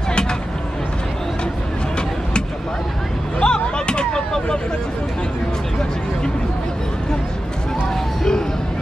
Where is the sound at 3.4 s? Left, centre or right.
Left.